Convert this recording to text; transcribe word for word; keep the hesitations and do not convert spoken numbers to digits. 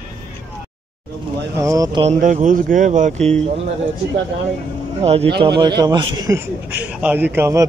हाँ तो अंदर घुस गए, बाकी आज ही कामा कामा आज ही कामा।